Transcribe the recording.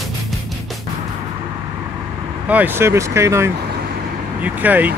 Hi, Cerberus K9 UK.